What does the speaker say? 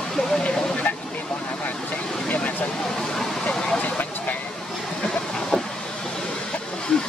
ដាក់ពីបងហើយមកចេញវាមកសិនចេញបាញ់ឆ្កែ។